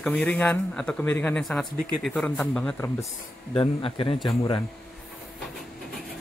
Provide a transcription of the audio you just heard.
Kemiringan atau kemiringan yang sangat sedikit itu rentan banget rembes dan akhirnya jamuran.